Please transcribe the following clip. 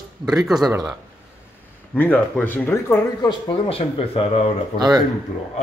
Ricos de verdad. Mira, pues ricos, ricos podemos empezar ahora, por ejemplo.